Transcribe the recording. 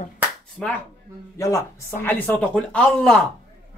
اسمع، يلا علي صوتك، قول الله.